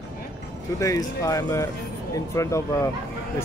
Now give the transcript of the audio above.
Today I'm in front of a